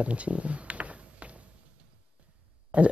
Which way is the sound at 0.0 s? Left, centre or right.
Right.